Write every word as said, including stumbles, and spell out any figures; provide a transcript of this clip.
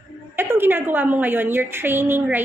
Itong ginagawa mo ngayon, you're training right.